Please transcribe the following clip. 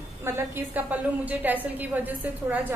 मतलब कि इसका पल्लू मुझे टैसल की वजह से थोड़ा